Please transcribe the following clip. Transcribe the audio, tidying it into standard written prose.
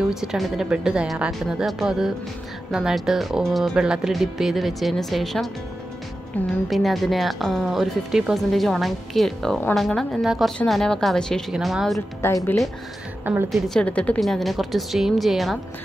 ഉപയോഗിച്ചിട്ടാണ് ഇതിന്റെ ബെഡ് തയ്യാറാക്കുന്നത്. അപ്പോൾ അത് നന്നായിട്ട് വെള്ളത്തിൽ ഡിപ്പ് ചെയ്ത് വെച്ചതിന് ശേഷം പിന്നെ അതിനെ ഒരു 50% ഉണങ്ങണം, എന്നാൽ കുറച്ച് നനവൊക്കെ അവശേഷിക്കണം. ആ ഒരു ടൈമിൽ നമ്മൾ തിരിച്ചെടുത്തിട്ട് പിന്നെ അതിനെ കുറച്ച് സ്റ്റീം ചെയ്യണം.